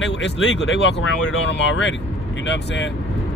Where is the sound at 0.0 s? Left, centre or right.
Left.